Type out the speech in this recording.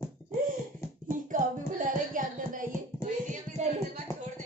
ये कॉफी बना रहा है, क्या कर रहा है ये? कोई नहीं, अभी थोड़ी देर बाद छोड़।